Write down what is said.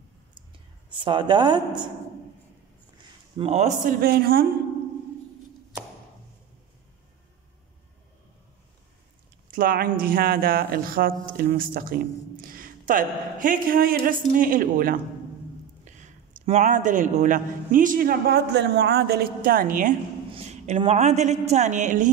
صادات، لما أوصل بينهم طلع عندي هذا الخط المستقيم. طيب هيك هاي الرسمة الأولى، المعادلة الأولى. نيجي لبعض للمعادلة الثانية. المعادلة الثانية اللي هي.